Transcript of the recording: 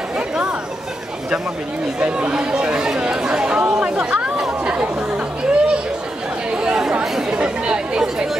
Jump off already, dive already. Oh my god! Ow!